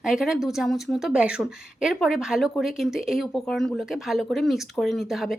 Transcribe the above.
আর এখানে 2 চামচ মতো বেসন। এরপরে ভালো করে কিন্তু এই উপকরণগুলোকে ভালো করে মিক্সড করে নিতে হবে।